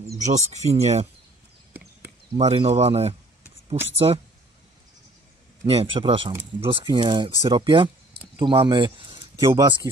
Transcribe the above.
Brzoskwinie marynowane w puszce. Nie, przepraszam, brzoskwinie w syropie. Tu mamy kiełbaski.